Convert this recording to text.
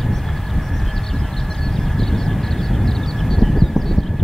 (no speech)